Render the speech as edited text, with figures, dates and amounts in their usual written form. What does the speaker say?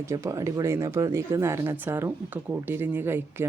നോക്കിയപ്പോൾ അടിപൊളിയായിരുന്നു. അപ്പോൾ ഇതിലേക്ക് നാരങ്ങച്ചാറും ഒക്കെ കൂട്ടിയിട്ട് ഇനി കഴിക്കുക.